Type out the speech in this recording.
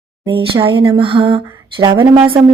గణేశాయ నమః. శ్రావణ మాసంలో.